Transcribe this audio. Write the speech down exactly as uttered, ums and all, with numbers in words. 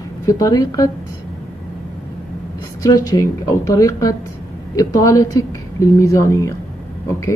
في طريقة stretching أو طريقة إطالتك للميزانية. Okay.